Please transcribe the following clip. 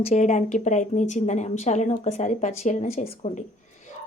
చేయడానికి ప్రయత్నించిందనే అంశాలను ఒకసారి పరిశీలన చేసుకోండి.